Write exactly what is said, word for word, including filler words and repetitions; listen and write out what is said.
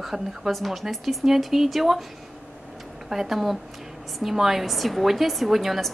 Выходных возможности снять видео, поэтому снимаю сегодня. Сегодня у нас